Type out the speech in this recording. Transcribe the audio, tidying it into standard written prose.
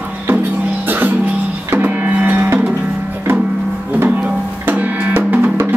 (no speech)